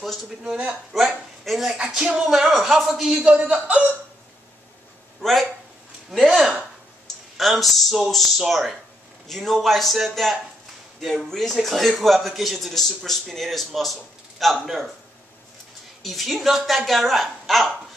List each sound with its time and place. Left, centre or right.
0.4 s a man's voice: centre
0.9 s a man's voice: centre
3.2 s a man's voice: right
5.2 s speech: centre
6.0 s a sound: centre
7.3 s a man's voice: centre
16.0 s a man's voice: centre